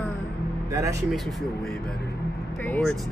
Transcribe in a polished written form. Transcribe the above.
That actually makes me feel way better. Or it's